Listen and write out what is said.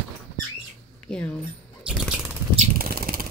You know.